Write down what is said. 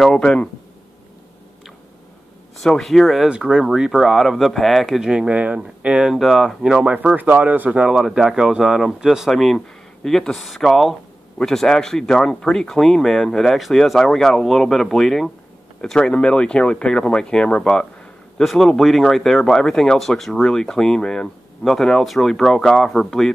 Open. So here is Grim Reaper out of the packaging, man. And, you know, my first thought is there's not a lot of decos on him. Just, I mean, you get the skull, which is actually done pretty clean, man. It actually is. I only got a little bit of bleeding. It's right in the middle. You can't really pick it up on my camera, but just a little bleeding right there. But everything else looks really clean, man. Nothing else really broke off or bleed.